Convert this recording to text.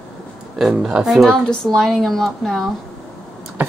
And I feel like Right now I'm just lining them up now. I